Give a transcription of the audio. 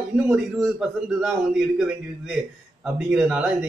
இன்னும் ஒரு 20% தான் வந்து எடுக்க வேண்டியிருக்குது. அப்படிங்கிறதுனால இந்த